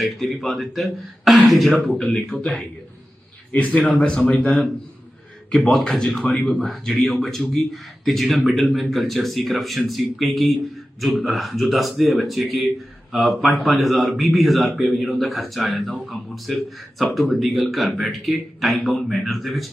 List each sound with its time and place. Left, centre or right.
0.0 s a man's voice: centre
2.4 s a man's voice: centre
4.3 s a man's voice: centre
5.7 s a man's voice: centre